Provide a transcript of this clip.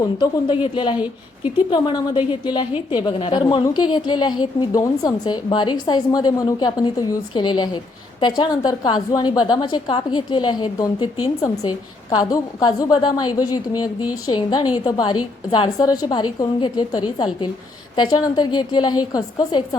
कोणतं कोणतं घेतलेलं आहे, किती प्रमाणामध्ये घेतलेलं आहे ते बघणार. तर मनुके घेतलेले आहेत मी 2 चमचे, बारीक साईजमध्ये मनुके आपण इथं यूज केलेले आहेत. त्याच्यानंतर काजू आणि बदामाचे काप घेतलेले आहेत 2 ते 3 चमचे. काजू बदामाऐवजी तुम्ही अगदी शेंगदाणे इथं बारीक जाडसर असे बारीक करून घेतले तरी चालतील. त्याच्यानंतर घेतलेलं आहे खसखस 1.